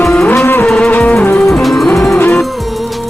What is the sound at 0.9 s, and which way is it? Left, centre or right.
Music, left.